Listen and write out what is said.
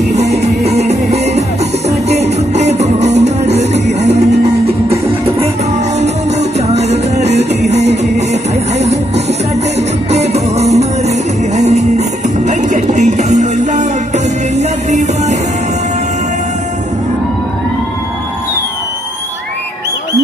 (no speech)